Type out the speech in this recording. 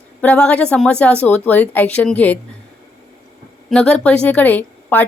प्रभागाच्या समस्या असो, त्वरित ॲक्शन घेत नगर परिषदेकडे.